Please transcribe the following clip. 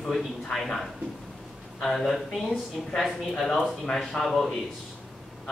Food in Tainan. The things impress me a lot in my travel is.